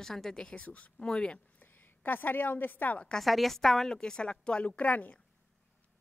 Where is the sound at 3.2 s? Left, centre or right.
Centre.